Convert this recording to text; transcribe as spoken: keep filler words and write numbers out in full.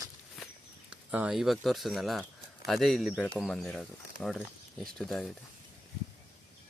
ಹಾಂ, ಇವಾಗ ತೋರಿಸಿದ್ನಲ್ಲ, ಅದೇ ಇಲ್ಲಿ ಬೆಳ್ಕೊಂಬಂದಿರೋದು. ನೋಡ್ರಿ ಎಷ್ಟು ಇದಾಗಿದೆ.